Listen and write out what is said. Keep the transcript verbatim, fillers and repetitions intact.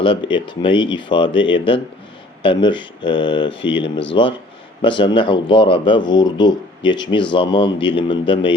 Etmeyi ifade eden emir e, fiilimiz var. Mesela nehu darabe, vurdu. Geçmiş zaman diliminde.